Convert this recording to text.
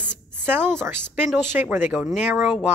Cells are spindle-shaped where they go narrow,